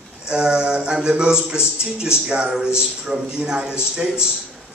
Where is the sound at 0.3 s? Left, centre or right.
Centre.